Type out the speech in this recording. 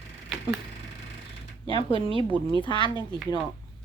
ยามเพิ่นมีบุญมีทานจังสิพี่น้อง